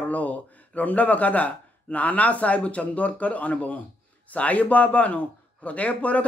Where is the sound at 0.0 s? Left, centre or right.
Left.